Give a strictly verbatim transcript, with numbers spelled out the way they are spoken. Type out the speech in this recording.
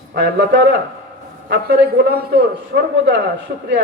আয় আল্লাহ তাআলা, আপনার এই গোলাম তো সর্বদা শুকরিয়া।